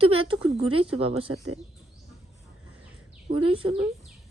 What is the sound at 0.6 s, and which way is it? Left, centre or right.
Speech, right.